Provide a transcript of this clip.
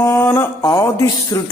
ஆதிசிருஷ்டி.